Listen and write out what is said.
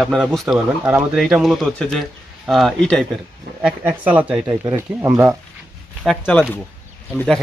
আপনারা বুঝতে পারবেন। আর আমাদের এইটা মূলত হচ্ছে যে এই টাইপের এক চালা চাই টাইপের আর কি, আমরা এক চালা দিব। আমি দেখাই।